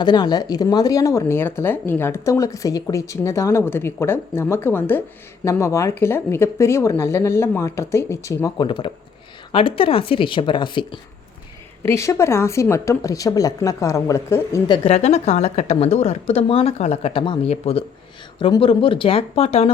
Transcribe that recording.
அதனால் இது மாதிரியான ஒரு நேரத்தில் நீங்கள் அடுத்தவங்களுக்கு செய்யக்கூடிய சின்னதான உதவி கூட நமக்கு வந்து நம்ம வாழ்க்கையில் மிகப்பெரிய ஒரு நல்ல நல்ல மாற்றத்தை நிச்சயமாக கொண்டு வரும். அடுத்த ராசி ரிஷபராசி. ரிஷப ராசி மற்றும் ரிஷப லக்னக்காரவங்களுக்கு இந்த கிரகண காலகட்டம் வந்து ஒரு அற்புதமான காலகட்டமாக அமையப்போகுது. ரொம்ப ரொம்ப ஒரு ஜாக்பாட்டான.